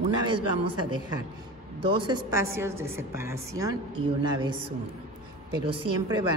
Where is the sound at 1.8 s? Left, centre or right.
Centre.